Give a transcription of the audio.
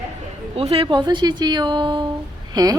옷을 벗으시지요.